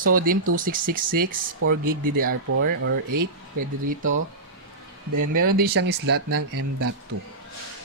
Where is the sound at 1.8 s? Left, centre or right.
Right.